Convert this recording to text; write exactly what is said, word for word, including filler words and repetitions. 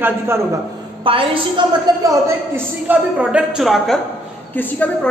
अधिकार होगा। पायरेसी का मतलब क्या होता है? किसी का भी प्रोडक्ट चुराकर, किसी का भी।